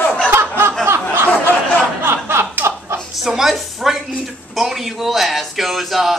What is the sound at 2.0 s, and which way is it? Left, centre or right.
Chuckle, right.